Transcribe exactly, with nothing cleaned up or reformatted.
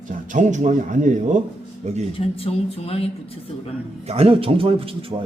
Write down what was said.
자, 정중앙이 아니에요. 여기. 전 정중앙에 붙여서 그러는 거예요. 아니요, 정중앙에 붙여도 좋아요.